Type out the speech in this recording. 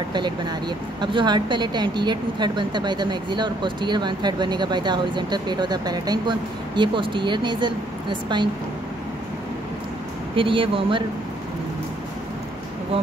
Palette बना रही है। अब जो हार्ड पैलेट है, एंटीरियर 2/3 बनता है by the maxilla और पोस्टीरियर 1/3 बनेगा by the horizontal plate of the palatine bone। ये posterior nasal spine, फिर ये वोमर।